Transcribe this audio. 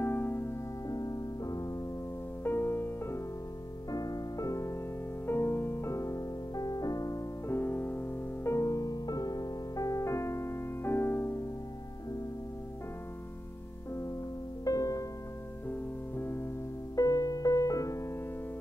(no speech)